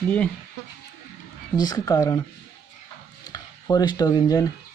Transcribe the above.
लिए, जिसके कारण 4 stroke engine.